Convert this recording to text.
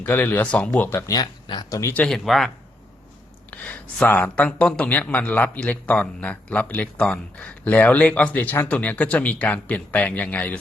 ก็เลยเหลือ 2 บวกแบบนี้นะตรงนี้จะเห็นว่า สารตั้งต้นตรงนี้มันรับอิเล็กตรอนนะรับอิเล็กตรอน แล้วเลขออกซิเดชันตรงนี้ก็จะมีการเปลี่ยนแปลงยังไง